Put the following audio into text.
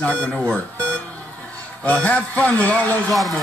Not going to work. Well, have fun with all those automobiles.